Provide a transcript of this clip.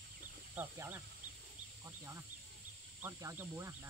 Kéo nào. Con kéo nào. Con kéo cho bố nào.